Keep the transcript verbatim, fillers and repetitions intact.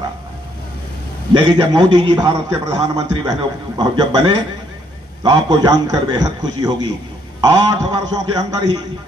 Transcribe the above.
लेकिन जब मोदी जी भारत के प्रधानमंत्री बहनों जब बने तो आपको जानकर बेहद खुशी होगी, आठ वर्षों के अंदर ही।